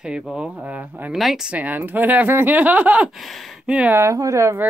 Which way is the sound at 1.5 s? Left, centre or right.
Right.